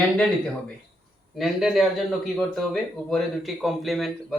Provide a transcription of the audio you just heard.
ন্যান্ডে নিতে হবে। ন্যান্ডে নেওয়ার জন্য কি করতে হবে? উপরে দুটি কমপ্লিমেন্ট বা